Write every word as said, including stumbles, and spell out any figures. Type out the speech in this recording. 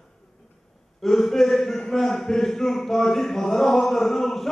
Özbek, Türkmen, Peştun, Tacik, Hazara halklarından oluşan.